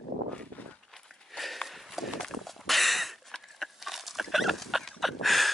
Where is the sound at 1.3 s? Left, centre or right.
Centre.